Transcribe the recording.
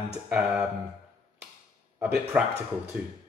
a bit practical too.